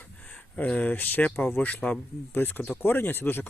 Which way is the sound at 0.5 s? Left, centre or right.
Centre.